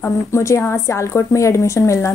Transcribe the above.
मुझे यहाँ सियालकोट में ही एडमिशन मिलना।